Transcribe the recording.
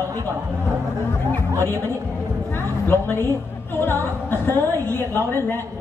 ลงนี่ก่อน มาดีมานี่ ลงมานี่ หนูเหรอ เฮ้ยเรียกเรานั่นแหละ